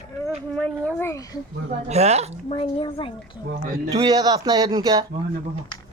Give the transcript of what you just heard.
হ্যাঁ, তুই এ যাস না এদিনকে।